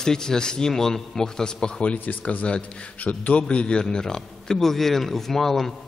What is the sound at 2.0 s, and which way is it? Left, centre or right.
Speech, left.